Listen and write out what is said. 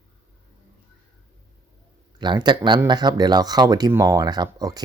หลังจากนั้นนะครับ เดี๋ยวเราเข้าไปที่ More นะครับ โอเค